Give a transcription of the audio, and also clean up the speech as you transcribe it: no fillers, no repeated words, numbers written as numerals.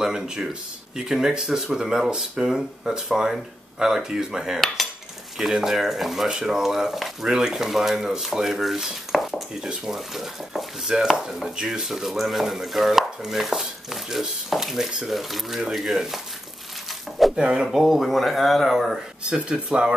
Lemon juice. You can mix this with a metal spoon, that's fine. I like to use my hands. Get in there and mush it all up. Really combine those flavors. You just want the zest and the juice of the lemon and the garlic to mix, and just mix it up really good. Now in a bowl we want to add our sifted flour.